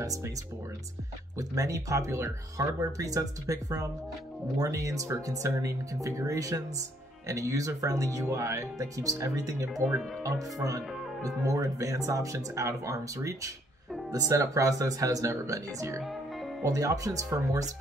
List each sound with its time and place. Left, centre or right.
0.0 s speech: right
1.5 s speech: right
7.2 s speech: right
10.2 s speech: right
11.2 s speech: right